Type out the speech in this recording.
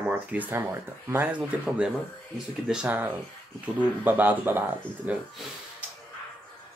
Morta, queria estar morta. Mas não tem problema, isso que deixa tudo babado, babado, entendeu?